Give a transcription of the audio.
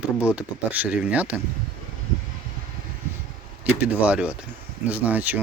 Пробувати, по-перше, рівняти і підварювати. Не знаю, чи